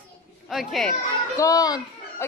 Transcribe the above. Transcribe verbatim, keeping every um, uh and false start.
Okay. Go on.